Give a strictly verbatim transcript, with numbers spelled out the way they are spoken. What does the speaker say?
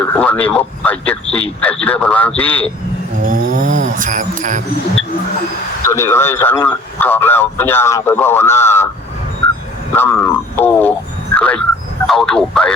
วันนี้มบไปเจ็ดสี่แปดสี่เด้อเพิ่นว่าจั่งซี้ โอ้ครับครับ ตัวนี้ก็เลยฉันถอดแล้วย่างไปภาวนา นำปูก็เลยเอาถูกไป